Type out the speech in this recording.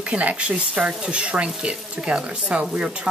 You can actually start to shrink it together. So we are trying.